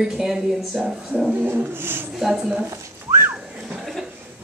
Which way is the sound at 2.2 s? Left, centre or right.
Centre.